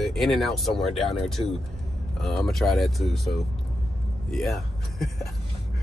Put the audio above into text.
In-N-Out somewhere down there too. I'm gonna try that too. So yeah.